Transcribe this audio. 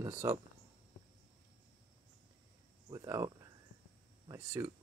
This up without my suit.